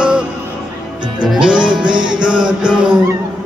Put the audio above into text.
The world may not know.